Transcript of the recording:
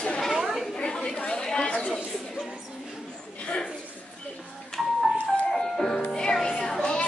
There we go.